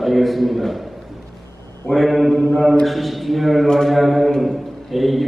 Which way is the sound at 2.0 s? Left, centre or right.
Centre.